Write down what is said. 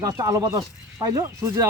গাছটা আলো বাতাস পাইলো, সূর্যের।